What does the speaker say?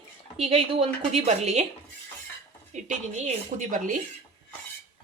ಈಗ ಇದು ಒಂದು ಕುದಿ ಬರಲಿ, ಇಟ್ಟಿದ್ದೀನಿ, ಕುದಿ ಬರಲಿ.